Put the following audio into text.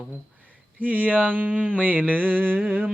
พี่ยังไม่ลืม